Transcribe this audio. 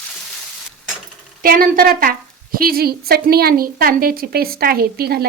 त्यानंतर आता ही जी चटणी आणि कांद्याची पेस्ट आहे ती घालायची.